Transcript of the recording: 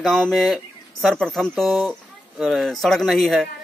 गांव में सर्वप्रथम तो सड़क नहीं है।